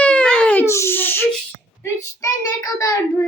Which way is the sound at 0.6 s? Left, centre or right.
Left.